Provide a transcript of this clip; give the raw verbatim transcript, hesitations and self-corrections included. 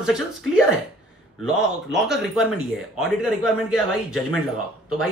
Section clear है। Law law का requirement ये है, ऑडिट का रिक्वायरमेंट क्या है भाई, जजमेंट लगाओ। तो भाई।